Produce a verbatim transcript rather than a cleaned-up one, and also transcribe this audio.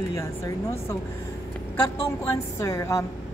Sir, no? So katong kuan, sir, um.